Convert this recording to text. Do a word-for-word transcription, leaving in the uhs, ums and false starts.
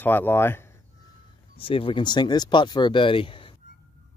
Tight lie. See if we can sink this putt for a birdie.